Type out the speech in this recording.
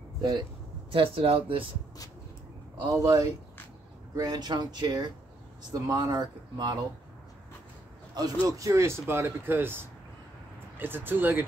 That tested out this Allite Grand Trunk chair. It's the Monarch model. I was real curious about it because it's a two-legged